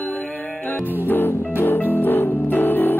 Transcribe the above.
(no speech)